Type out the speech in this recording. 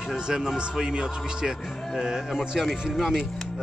Ze mną swoimi oczywiście emocjami, filmami.